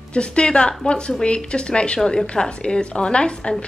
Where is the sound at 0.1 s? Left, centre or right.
Left.